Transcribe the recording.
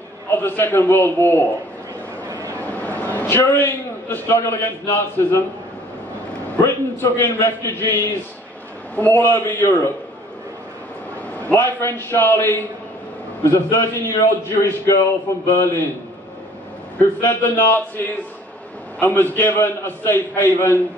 Of the Second World War. During the struggle against Nazism, Britain took in refugees from all over Europe. My friend Charlie was a 13-year-old Jewish girl from Berlin who fled the Nazis and was given a safe haven.